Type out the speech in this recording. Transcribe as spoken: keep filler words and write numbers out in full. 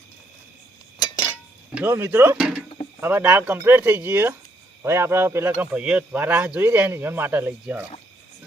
જો મિત્રો, હવે દાળ કમ્પ્લીટ થઈ ગઈ છે. હવે આપણા પેલા કામ ભાઈઓ રાહ જોઈ રહ્યા ને, એના માટે લઈ ગયા.